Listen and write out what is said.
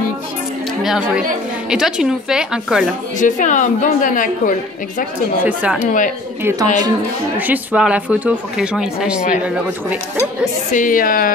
Bien joué. Et toi, tu nous fais un col. Je fais un bandana col, exactement. C'est ça. Ouais. Et tant juste voir la photo pour que les gens ils sachent s'ils veulent le retrouver. C'est